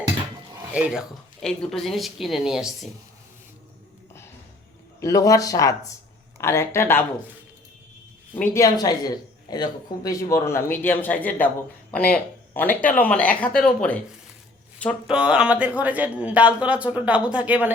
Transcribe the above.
এই দেখো, এই দুটো জিনিস কিনে নিয়ে আসছি, লোহার সাজ আর একটা ডাবু, মিডিয়াম সাইজের। এই দেখো, খুব বেশি বড় না, মিডিয়াম সাইজের ডাবু, মানে অনেকটা লম্বা, মানে এক হাতের ওপরে। ছোট্ট আমাদের ঘরে যে ডাল তোলা ছোট ডাবু থাকে, মানে।